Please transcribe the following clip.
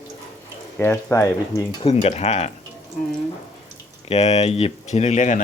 แกใส่ไปทิ้งครึ่งกระทะ แกหยิบชิ้นเล็กๆอะนะ